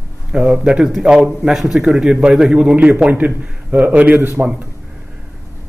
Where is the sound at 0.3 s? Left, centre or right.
Centre; by 4.5 s right.